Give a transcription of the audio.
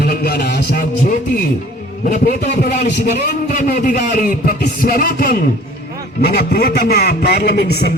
తెలంగాణ ఆశా జ్యోతి, మన ప్రియతమ ప్రధాని శ్రీ నరేంద్ర మోదీ గారి ప్రతిస్వరూపం, మన ప్రియతమ పార్లమెంట్ సభ్యులు.